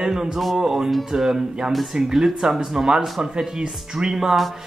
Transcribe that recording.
Und so und ja, ein bisschen Glitzer, ein bisschen normales Konfetti, Streamer.